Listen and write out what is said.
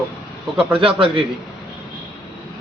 ఒక ప్రజాప్రతినిధి.